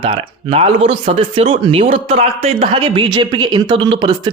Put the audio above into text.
ನಾಲ್ವರು ಸದಸ್ಯರು ನಿವೃತ್ತರಾಗ್ತಾ ಇದ್ದ ಹಾಗೆ ಬಿಜೆಪಿಗೆ ಇಂಥದೊಂದು ಪರಿಸ್ಥಿತಿ.